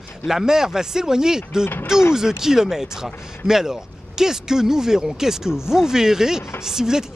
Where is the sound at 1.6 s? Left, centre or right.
Left.